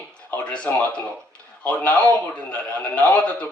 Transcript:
அவர் ட்ரெஸ்ஸை மாற்றணும். அவர் நாமம் போட்டிருந்தார். அந்த நாமத்தை.